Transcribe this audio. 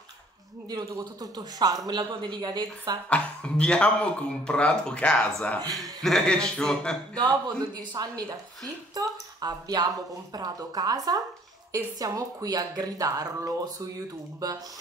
Dillo tu con tutto il tuo charme e la tua delicatezza. Abbiamo comprato casa. Ragazzi, dopo 12 anni d'affitto abbiamo comprato casa e siamo qui a gridarlo su YouTube.